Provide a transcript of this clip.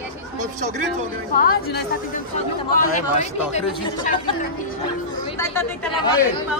Pode puxar o grito, alguém? Pode, nós tá tentando puxar o grito. Vai, macho, então acredita. Nós tá tentando há mó tempão.